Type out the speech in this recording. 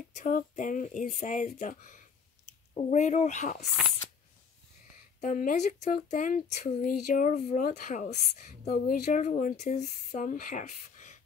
Took them inside the little house. The magic took them to Wizard Rod's house. The wizard wanted some help.